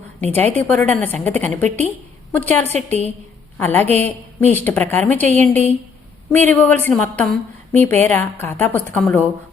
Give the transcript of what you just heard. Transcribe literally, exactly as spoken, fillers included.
నిజాయితీపరుడన్న సంగతి కనిపెట్టి ముత్యాలశెట్టి, అలాగే మీ ఇష్ట ప్రకారమే చెయ్యండి, మీరు ఇవ్వవలసిన మొత్తం మీ పేర ఖాతా పుస్తకంలో.